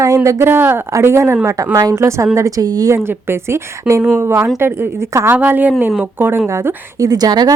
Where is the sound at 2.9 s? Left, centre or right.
Right.